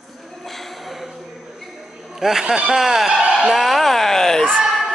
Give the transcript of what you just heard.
Nice.